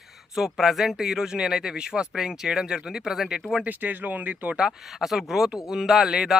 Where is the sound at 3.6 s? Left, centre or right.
Right.